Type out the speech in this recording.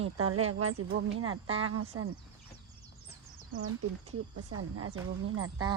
ตอนแรกว่าสิบ่มีหน้าต่างว่าซั่น เพราะมันเป็นทึบว่าซั่น อาจจะบ่มีหน้าต่าง